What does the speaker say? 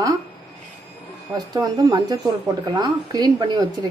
First வந்து மஞ்சத்தூள் போட்டுக்கலாம். க்ளீன் பண்ணி வச்சுருக்கேன்.